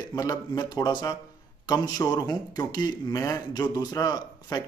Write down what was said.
मतलब मैं थोड़ा सा कम श्योर हूँ, क्योंकि मैं जो दूसरा फैक्ट।